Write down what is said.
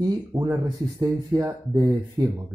Y una resistencia de 100 ohmios.